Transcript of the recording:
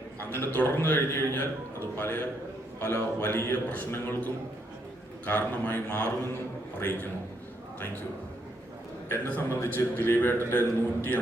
അങ്ങനെ തുടർന്ന് കഴിഞ്ഞു കഴിഞ്ഞാൽ അത് പല പല വലിയ പ്രശ്നങ്ങൾക്കും കാരണമായി മാറുമെന്നും അറിയിക്കുന്നു. Thank you. എന്നെ സംബന്ധിച്ച് ദിലീപേട്ടന്റെ 100.